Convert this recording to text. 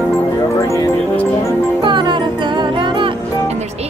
You're very handy at this point. And there's 8